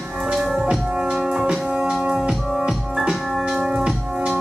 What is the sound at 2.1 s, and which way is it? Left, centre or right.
Music, centre.